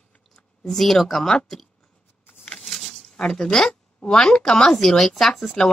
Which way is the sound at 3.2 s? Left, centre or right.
Centre.